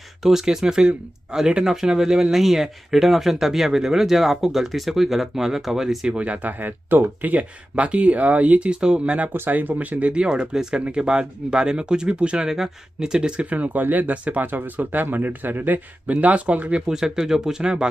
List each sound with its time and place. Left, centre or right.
0.2 s speech: centre
6.1 s speech: right
7.7 s speech: right
9.3 s speech: right
10.1 s speech: right
12.4 s speech: centre
13.5 s speech: right
14.1 s speech: right
14.4 s speech: right
16.1 s speech: right
16.8 s speech: centre